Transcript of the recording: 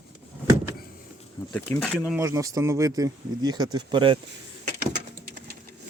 От таким чином можна встановити, від'їхати вперед.